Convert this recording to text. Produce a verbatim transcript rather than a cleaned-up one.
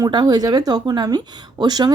মোটা হয়ে যাবে, তখন আমি ওর সঙ্গে।